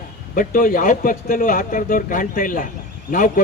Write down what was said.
But ಯಾವ ಪಕ್ಷದಲ್ಲೂ ಆ ಥರದವ್ರು ಕಾಣ್ತಾ ಇಲ್ಲ. ನಾವು.